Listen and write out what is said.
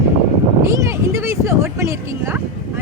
நீங்கள் இந்த வயசில் ஓட் பண்ணியிருக்கீங்களா?